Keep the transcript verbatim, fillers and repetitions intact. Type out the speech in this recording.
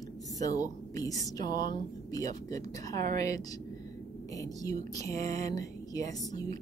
So be strong, be of good courage, and you can, yes, you